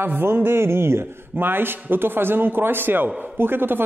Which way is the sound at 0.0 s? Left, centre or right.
Right.